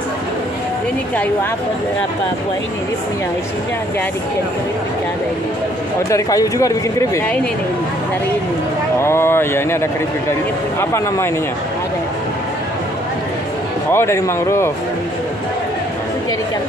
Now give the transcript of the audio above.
Ini kayu apa buah ini, dia punya isinya jadi keripik ada ini. Oh, dari kayu juga dibikin keripik? Nah, ini dari ini. Oh ya, ini ada keripik dari apa nama ininya? Ada. Oh, dari mangrove. Itu jadikan.